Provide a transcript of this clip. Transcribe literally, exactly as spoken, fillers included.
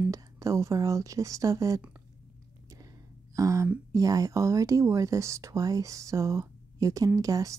The overall gist of it. Um, yeah, I already wore this twice, so you can guess.